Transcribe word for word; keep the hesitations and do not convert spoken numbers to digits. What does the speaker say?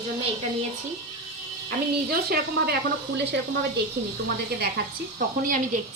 জন্য এটা নিয়েছি। আমি নিজেও সেরকমভাবে এখনো খুলে সেরকমভাবে দেখিনি, তোমাদেরকে দেখাচ্ছি, তখনই আমি দেখছি।